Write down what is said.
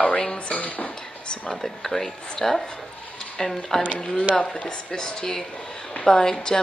Rings and some other great stuff. And I'm in love with this bustier by